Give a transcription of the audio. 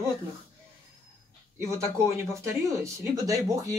Животных. И вот такого не повторилось, либо, дай бог, ей.